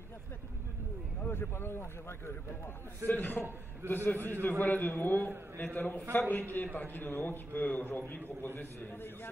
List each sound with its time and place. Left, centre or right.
1.3 s speech: left
3.1 s a man's voice: left